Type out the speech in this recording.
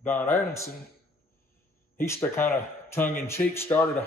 Don Adamson, he kind of tongue-in-cheek started a